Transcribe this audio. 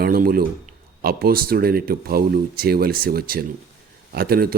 ప్రయాణములో అపోస్తుడైనటు పౌలు చేయవలసి వచ్చెను. అతనితో.